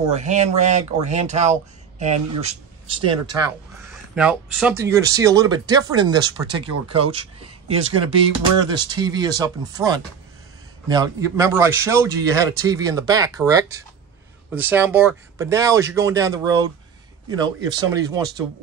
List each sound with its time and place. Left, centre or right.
0.0 s speech: centre
4.1 s speech: centre